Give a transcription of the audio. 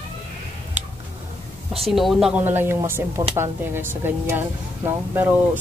Mas inuuna ko na lang yung mas importante kaysa ganyan, no? Pero